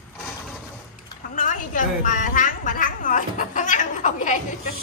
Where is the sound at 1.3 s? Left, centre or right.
Left.